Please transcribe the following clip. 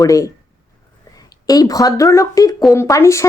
করে। এই ভদ্রলোকটির কোম্পানির সাথে।